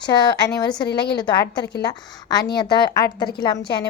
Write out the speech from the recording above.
ॲनिव्हर्सरीला गेलो होतो 8 तारखेला आणि आता 8 तारखेला आमची.